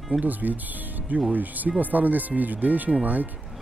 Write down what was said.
Um dos vídeos de hoje. Se gostaram desse vídeo, deixem o like.